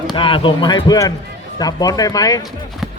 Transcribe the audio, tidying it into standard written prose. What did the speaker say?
กล้าส่งมาให้เพื่อน จับบอลได้ไหม